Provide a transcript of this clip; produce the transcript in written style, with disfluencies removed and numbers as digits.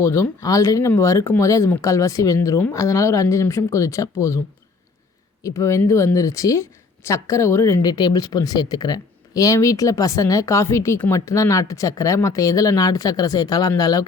போதும். ஆல்ரெடி நம்ம வறுக்கும் போதே அது முக்கால்வாசி வெந்துடும். அதனால் ஒரு 5 நிமிஷம் கொதிச்சா போதும். இப்போ வெந்து வந்துருச்சு. சர்க்கரை ஒரு 2 டேபிள் ஸ்பூன் சேர்த்துக்கிறேன். என் வீட்டில் பசங்க காஃபி டீக்கு மட்டும்தான் நாட்டு சர்க்கரை, மற்ற எதில் நாட்டு சர்க்கரை சேர்த்தாலும் அந்த அளவுக்கு.